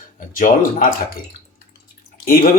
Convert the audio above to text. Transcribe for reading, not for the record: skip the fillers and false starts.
জল না থাকে। এইভাবে।